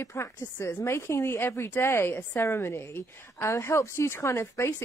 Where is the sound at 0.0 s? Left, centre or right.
Left.